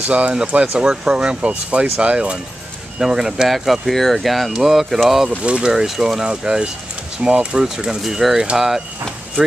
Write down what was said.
In the Plants at Work program called Spice Island. Then we're going to back up here again. Look at all the blueberries going out, guys. Small fruits are going to be very hot.